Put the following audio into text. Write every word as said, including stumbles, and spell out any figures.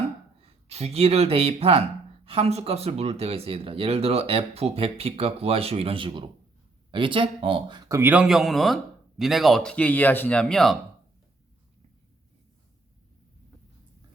주기를 대입한 함수값을 물을 때가 있어요, 얘들아. 예를 들어 에프 백 피 값 구하시오 이런 식으로. 알겠지? 어. 그럼 이런 경우는 니네가 어떻게 이해하시냐면.